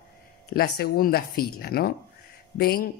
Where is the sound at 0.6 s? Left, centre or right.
Left.